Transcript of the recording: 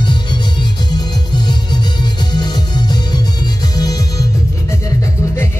नजर टाकू दे.